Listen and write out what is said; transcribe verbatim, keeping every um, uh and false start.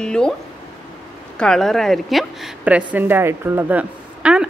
Yellow കളറായിരിക്കും present ആയിട്ടുള്ളത്. And.